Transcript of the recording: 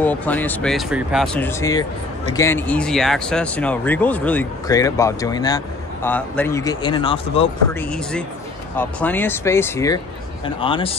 Plenty of space for your passengers here. Again, easy access. You know, Regal is really great about doing that, letting you get in and off the boat pretty easy. Plenty of space here. And honestly,